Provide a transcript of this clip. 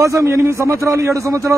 కోసం 8 సంవత్సరాలు 7 సంవత్సరాలు.